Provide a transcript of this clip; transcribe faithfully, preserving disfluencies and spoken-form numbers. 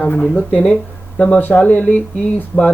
ನಾನು ನಿಲ್ಲುತ್ತೇನೆ. ನಮ್ಮ ಶಾಲೆಯಲ್ಲಿ ಈ ಬಾರಿ.